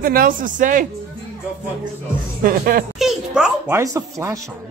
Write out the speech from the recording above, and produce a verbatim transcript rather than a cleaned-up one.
Nothing else to say? Go fuck yourself. Peace, bro. Why is the flash on?